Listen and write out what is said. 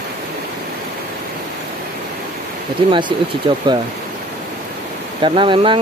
Jadi masih uji coba. Karena memang